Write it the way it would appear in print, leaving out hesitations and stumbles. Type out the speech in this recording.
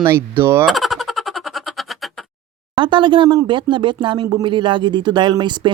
Nay do. At talaga namang bet na bet naming bumili lagi dito dahil may special